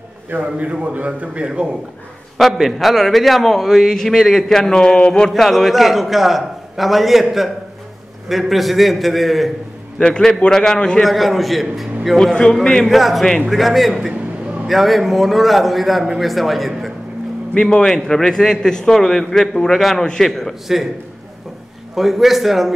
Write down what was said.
Io non mi ricordo tanto bene, comunque. Va bene, allora vediamo i cimeli che ti hanno portato. Perché dato qua la maglietta del presidente del club Uragano Ceppi. Io lo ringrazio pubblicamente di avermi onorato di darmi questa maglietta. Mimmo Ventra, presidente storico del club Uragano Ceppi. Sì. Poi questa non mi